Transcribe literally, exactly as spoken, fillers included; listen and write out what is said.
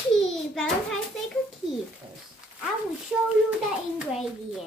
Cookie, Valentine's Day cookie. I will show you the ingredients.